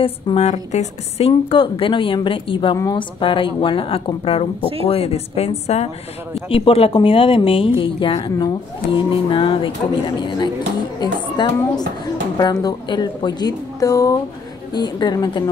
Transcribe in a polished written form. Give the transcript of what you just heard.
Es martes 5 de noviembre y vamos para Iguala a comprar un poco de despensa y por la comida de May, que ya no tiene nada de comida. Miren, aquí estamos comprando el pollito y realmente no.